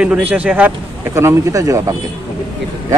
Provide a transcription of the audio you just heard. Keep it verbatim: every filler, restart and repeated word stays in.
Indonesia sehat, ekonomi kita juga bangkit. Ya.